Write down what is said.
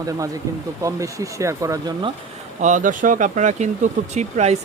আমাদের মাঝে কিন্তু কম বেশি শেয়ার করার জন্য। দর্শক, আপনারা কিন্তু খুব চিপ প্রাইস।